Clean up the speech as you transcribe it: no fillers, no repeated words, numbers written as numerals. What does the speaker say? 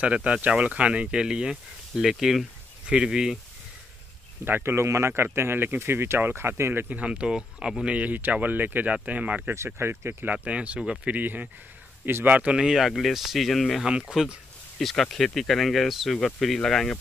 रहता है चावल खाने के लिए, लेकिन फिर भी डॉक्टर लोग मना करते हैं, लेकिन फिर भी चावल खाते हैं। लेकिन हम तो अब उन्हें यही चावल लेके जाते हैं, मार्केट से ख़रीद के खिलाते हैं, शुगर फ्री हैं। इस बार तो नहीं, अगले सीज़न में हम खुद इसका खेती करेंगे, शुगर फ्री लगाएंगे।